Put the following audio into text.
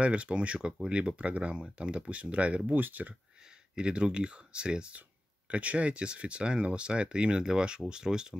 Драйвер с помощью какой-либо программы, там, допустим, Driver Booster или других средств. Качайте с официального сайта именно для вашего устройства.